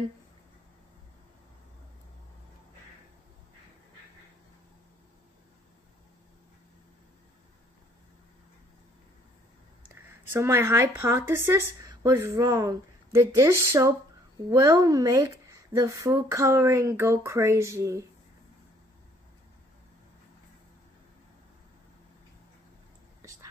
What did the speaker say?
So my hypothesis was wrong. The dish soap will make the food coloring go crazy.